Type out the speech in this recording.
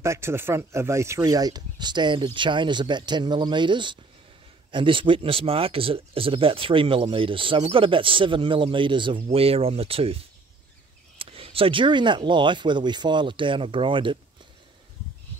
Back to the front of a 3/8 standard chain is about 10 millimeters, and this witness mark is at about 3 millimeters. So we've got about 7 millimeters of wear on the tooth. So during that life, whether we file it down or grind it,